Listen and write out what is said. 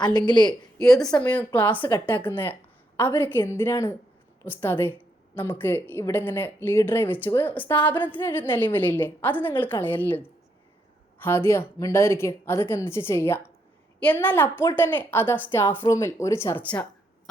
അല്ലെങ്കിൽ ഏത് സമയവും ക്ലാസ് കട്ടാക്കുന്ന അവരൊക്കെ എന്തിനാണ് ഉസ്താദെ നമുക്ക് ഇവിടെ ഇങ്ങനെ ലീഡറായി വെച്ച് സ്ഥാപനത്തിനൊരു നിലയും വിലയില്ലേ, അത് നിങ്ങൾ കളയല്ലേ. ഹാദിയ മിണ്ടാതിരിക്കുക, അതൊക്കെ എന്തിച്ച് ചെയ്യാം. എന്നാൽ അപ്പോൾ തന്നെ അതാ സ്റ്റാഫ് റൂമിൽ ഒരു ചർച്ച.